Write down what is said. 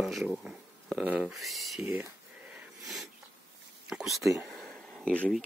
Все кусты ежевики.